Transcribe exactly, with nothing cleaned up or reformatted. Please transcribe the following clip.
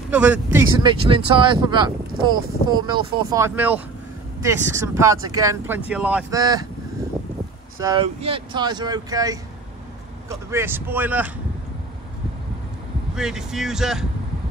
Another decent Michelin tyres, probably about four, four mil, four, five mil. Discs and pads again, plenty of life there. So yeah, tyres are okay. Got the rear spoiler, rear diffuser.